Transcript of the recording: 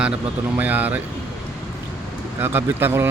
Hanap na to ng may-ari. Kakabitan ko lang.